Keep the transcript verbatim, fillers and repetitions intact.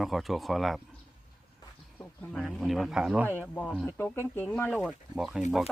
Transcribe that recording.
มาขอโชคขอลาภ สุขหมาน วันนี้วันพระเนาะ บอกให้โตเก่งๆมาโหลด บอกให้บอก